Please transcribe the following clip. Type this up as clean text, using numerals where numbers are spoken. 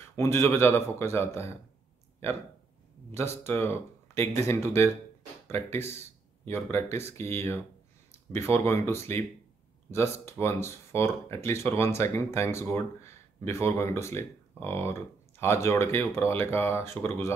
उन चीज़ों पे ज़्यादा फोकस आता है। यार just take this into their practice, your practice कि before going to sleep just once for at least for 1 second thanks God before going to sleep, और हाथ जोड़ के ऊपर वाले का शुक्रगुजार।